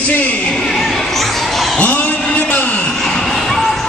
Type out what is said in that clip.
On your mark.